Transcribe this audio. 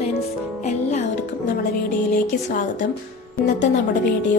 Friends, എല്ലാവർക്കും നമ്മുടെ വീഡിയോയിലേക്ക് സ്വാഗതം. ഇന്നത്തെ നമ്മുടെ വീഡിയോ